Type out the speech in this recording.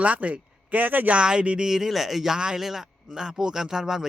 ลักษณ์เนี่ยแกก็ยายดีๆนี่แหละยายเลยล่ะนะพูดกันสั้นว่า